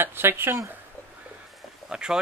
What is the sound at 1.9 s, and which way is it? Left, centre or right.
Speech, centre.